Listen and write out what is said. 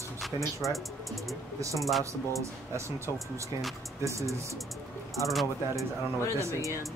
Some spinach, right? There's some lobster balls. That's some tofu skin. This is, I don't know what that is. I don't know what this is.